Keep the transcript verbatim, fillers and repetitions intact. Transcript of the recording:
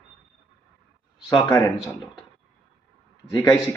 सहकार्याने चाललं होतं. जे काही शिक्षण.